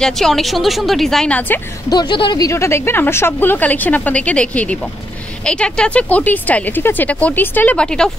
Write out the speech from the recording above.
যাচ্ছি, অনেক সুন্দর সুন্দর ডিজাইন আছে, ধৈর্য ধরে ভিডিওটা দেখবেন, আমরা সবগুলো কালেকশন আপনাদেরকে দেখিয়ে দিব। এটা একটা আছে কোটি স্টাইলে, ঠিক আছে, এটা কোটি স্টাইলে, বাট এটাও।